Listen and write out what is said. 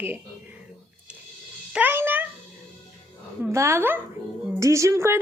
তাই না বাবা? ডিসুম করে।